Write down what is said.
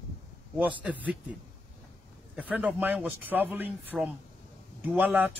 was a victim. A friend of mine was traveling from Douala to